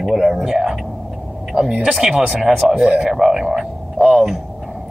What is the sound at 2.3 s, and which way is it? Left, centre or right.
Speech, centre.